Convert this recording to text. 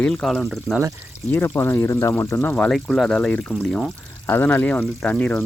வெயில் காலன்றதுனால ஈரப்பதம் இருந்தால் மட்டும்தான் வலைக்குள்ளே அதால் இருக்க முடியும். அதனாலேயே வந்து தண்ணீரை வந்து.